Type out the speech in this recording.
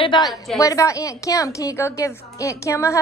What about Aunt Kim? Can you go give Aunt Kim a hug?